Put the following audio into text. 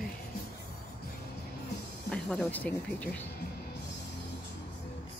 I thought I was taking pictures.